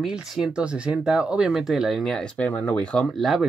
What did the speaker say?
1160, obviamente de la línea Spider-Man No Way Home, la